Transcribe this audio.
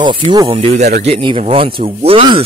A few of them, dude, that are getting even run through worse.